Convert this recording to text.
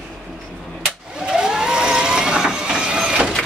Duschen.